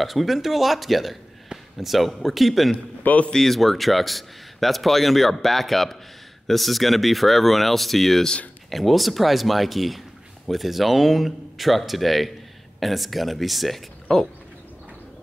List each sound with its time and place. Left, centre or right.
0.0 s a man's voice: centre
3.0 s a man's voice: left
3.3 s speech: centre
14.1 s speech: centre